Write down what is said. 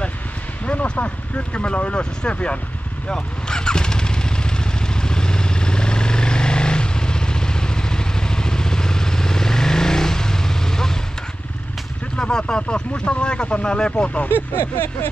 Minä nostan kytkimellä ylös, jos se vielä. Joo. Sitten levätään taas. Muista leikata nää lepotauot.